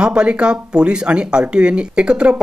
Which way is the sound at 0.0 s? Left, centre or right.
Centre.